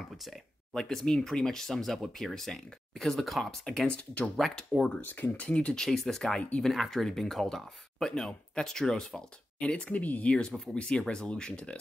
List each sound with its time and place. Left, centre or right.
0.2 s speech: centre
0.8 s speech: centre
3.8 s speech: left
5.0 s speech: left
5.5 s speech: left
5.8 s speech: centre
6.7 s speech: centre
9.6 s speech: left
10.0 s speech: left
10.7 s speech: centre